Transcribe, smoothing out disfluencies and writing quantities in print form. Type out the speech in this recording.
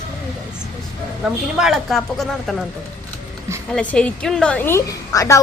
നമുക്കിനി വളക്കാപ്പൊക്കെ നടത്തണം കേട്ടോ. അല്ല, ശരിക്കുണ്ടോ ഇനി?